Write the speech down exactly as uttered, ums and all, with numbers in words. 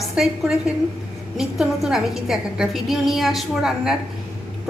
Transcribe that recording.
Subscribe করে ফেলুন। নিত্য নতুন আমি কিন্তু এক একটা ভিডিও নিয়ে আসবো রান্নার।